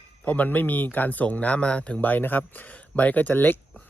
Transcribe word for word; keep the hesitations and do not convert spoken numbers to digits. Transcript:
เพราะมันไม่มีการส่งน้ำมาถึงใบนะครับ ใบก็จะเล็ก